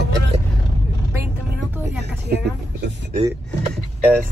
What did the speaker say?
20 minutos, ya casi llegamos. Sí.